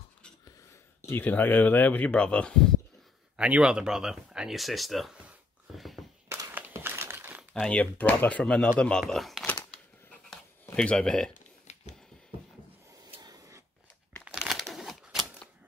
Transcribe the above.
You can hang over there with your brother. And your other brother. And your sister. And your brother from another mother. Who's over here?